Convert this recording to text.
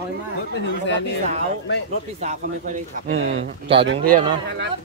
รถไม่ถึงแสน พี่สาวรถพี่สาวเขาไม่ค่อยได้ขับ จอดกรุงเทพเนาะ